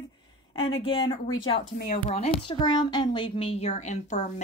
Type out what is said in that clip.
And again, reach out to me over on Instagram and leave me your information.